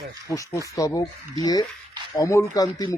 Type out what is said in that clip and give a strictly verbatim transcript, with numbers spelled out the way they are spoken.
পুষ্পস্তবক দিয়ে অমলকান্তি।